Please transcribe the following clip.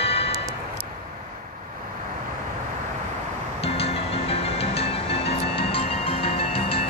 (no speech)